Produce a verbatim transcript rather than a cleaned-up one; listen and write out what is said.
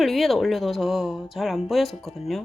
위에다 올려둬서 잘 안 보였었거든요.